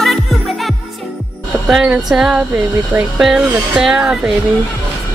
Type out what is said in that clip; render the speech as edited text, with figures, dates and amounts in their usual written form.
På d'Angleterre, baby. Drik Belvedere, baby.